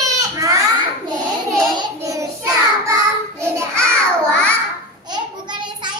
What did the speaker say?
Ha? Nenek? Nenek siapa? Nenek awak? Eh, bukan nenek saya.